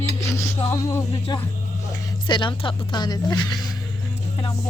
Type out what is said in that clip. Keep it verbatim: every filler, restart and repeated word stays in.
Bir intikamı olacak. Selam tatlı taneler. Selam.